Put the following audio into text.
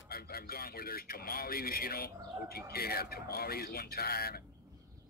I've gone where there's tamales, you know. OTK had tamales one time.